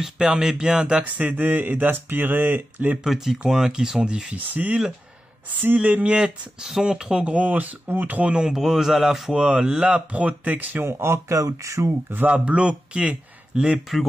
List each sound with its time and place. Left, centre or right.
0.0 s speech: centre
1.2 s speech: right
3.0 s speech: centre; by 4.7 s right
5.8 s speech: right
6.6 s speech: centre
7.2 s speech: right
8.3 s speech: centre
8.5 s speech: centre
9.3 s speech: centre; by 10.8 s right
10.8 s speech: right
12.3 s speech: right; by 14.0 s centre